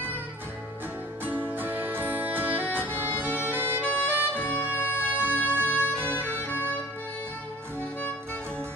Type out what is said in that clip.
(no speech)